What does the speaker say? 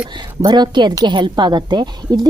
ಬರೋಕ್ಕೆ ಅದಕ್ಕೆ ಹೆಲ್ಪ್ ಆಗುತ್ತೆ. ಇದು.